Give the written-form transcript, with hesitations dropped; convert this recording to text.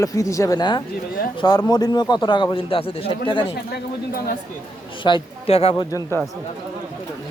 Fit হিসেবে না? সর্বনিম্ন কত টাকা পর্যন্ত আছে? 60 টাকা নেই? 60 টাকা পর্যন্ত আছে।